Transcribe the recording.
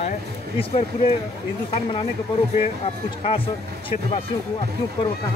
है। इस पर पूरे हिंदुस्तान मनाने के पर्व पे आप कुछ खास क्षेत्रवासियों को आप क्यों पर्व कहाँ?